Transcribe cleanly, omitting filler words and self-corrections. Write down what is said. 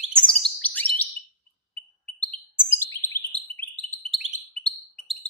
(no speech)